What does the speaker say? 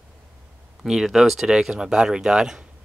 Needed those today because my battery died.